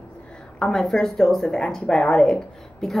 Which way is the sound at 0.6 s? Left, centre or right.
Centre.